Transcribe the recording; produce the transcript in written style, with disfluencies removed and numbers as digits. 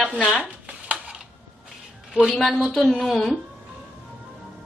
আপনার পরিমাণ মতো নুন।